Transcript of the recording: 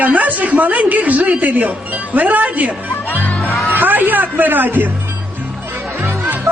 Наших маленьких жителів. Ви раді? А як ви раді?